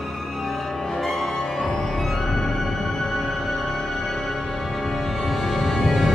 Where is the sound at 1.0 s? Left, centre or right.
Centre.